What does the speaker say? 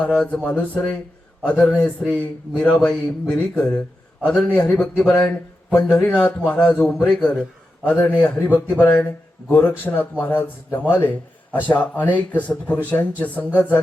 महाराज मालुसरे, आदरणीय श्री मीराबाई मिरीकर, आदरणीय हरिभक्तीपरायण पंढरीनाथ महाराज उंबरेकर, आदरणीय हरिभक्तीपरायण गोरक्षनाथ महाराज ढमाले अशा अनेक सत्पुरुषांचे संगत झाली.